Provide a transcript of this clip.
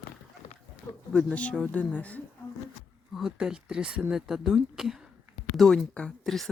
Видно, що один із. Готель "Три сини та доньки". Донька. Три.